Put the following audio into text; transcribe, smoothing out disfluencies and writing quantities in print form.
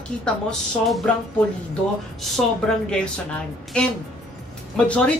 Kita mo, sobrang pulido, sobrang resonant. And majority